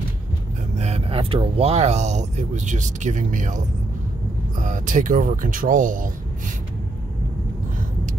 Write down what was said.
And then after a while, it was just giving me a take over control.